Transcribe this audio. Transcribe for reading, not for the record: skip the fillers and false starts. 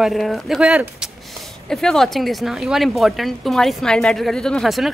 और देखो यार, if you are watching this ना, you are important. तुम्हारी स्माइल मैटर करती है, तो तुम हंसो ना।